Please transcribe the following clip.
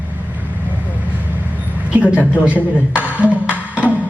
พี่ก็จับตัวฉันไปเลย